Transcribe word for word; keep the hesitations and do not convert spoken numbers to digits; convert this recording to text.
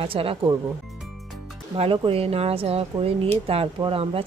নাড়াচাড়া করব। ভালো করে নাড়াচাড়া করে নিয়ে তারপর আমরা।